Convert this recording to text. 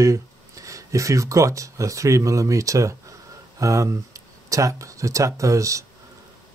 If you've got a 3mm tap to tap those.